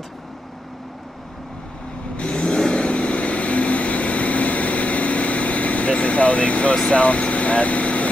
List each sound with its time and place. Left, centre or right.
2.1 s vehicle: left
2.9 s vehicle: left
6.9 s speech: left